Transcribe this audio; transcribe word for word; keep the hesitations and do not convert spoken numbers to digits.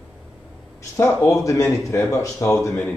Šta ovde meni treba, šta ovde meni